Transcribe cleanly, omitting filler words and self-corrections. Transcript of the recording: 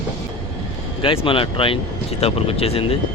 Guys, మన train చిత్తాపూర్కి వచ్చేసింది.